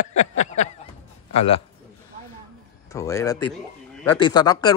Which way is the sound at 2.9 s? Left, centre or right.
Centre.